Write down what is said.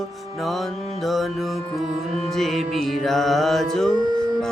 নন্দন কুঞ্জে বিরাজ।